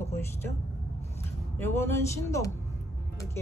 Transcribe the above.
보이시죠? 요거는 신동. 이렇게.